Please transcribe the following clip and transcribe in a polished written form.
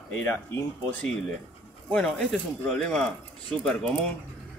Era imposible. Bueno, este es un problema súper común.